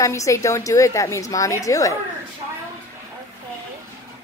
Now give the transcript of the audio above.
Time you say don't do it, that means mommy do it. Okay.